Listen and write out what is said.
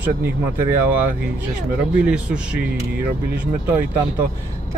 Poprzednich materiałach i żeśmy robili sushi i robiliśmy to i tamto.